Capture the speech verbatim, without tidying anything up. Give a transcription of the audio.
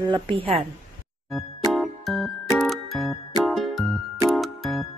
Berlebihan.